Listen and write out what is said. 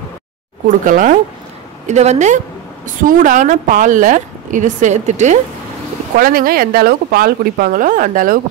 கொடுக்கலாம். இதை வந்து சூடான பாலில் இது சேர்த்துட்டு குழந்தைங்க எந்த அளவுக்கு பால் குடிப்பாங்களோ அந்த அளவுக்கு.